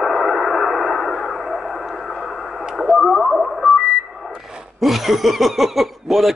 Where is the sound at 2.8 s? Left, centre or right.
Centre.